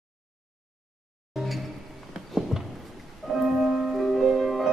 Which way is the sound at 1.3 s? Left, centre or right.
Centre.